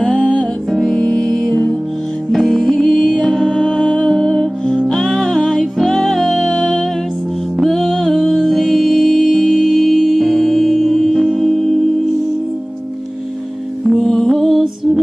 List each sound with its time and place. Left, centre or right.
0.0 s music: centre
0.7 s music: centre
1.5 s music: left
2.3 s music: centre
3.6 s music: left; by 11.8 s centre
14.0 s music: centre